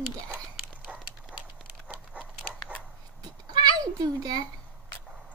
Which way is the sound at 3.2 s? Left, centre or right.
Right.